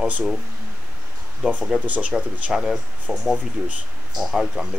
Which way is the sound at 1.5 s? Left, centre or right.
Right.